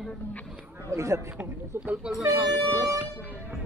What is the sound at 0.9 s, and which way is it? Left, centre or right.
Speech, right.